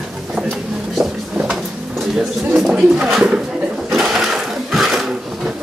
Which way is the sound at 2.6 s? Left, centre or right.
Centre.